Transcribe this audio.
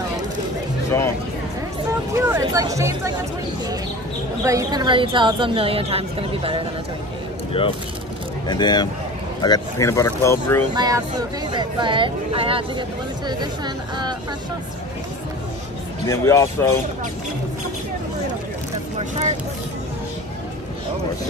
Strong. They're so cute. It's like shaped like a Twinkie. But you can already tell it's a million times going to be better than a Twinkie. Yep. And then I got the peanut butter cold brew. My absolute favorite, but I had to get the limited edition French toast. And then we also got some more sharks. More.